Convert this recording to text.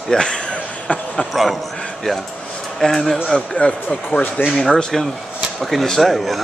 Yeah. Probably. Yeah. And of course, Damian Erskine, what can you say?